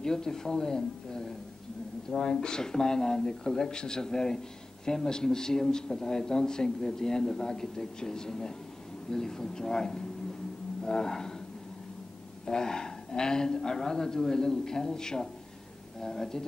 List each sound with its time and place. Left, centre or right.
0.0 s a man's voice: centre
10.8 s a sound: centre
12.4 s a man's voice: centre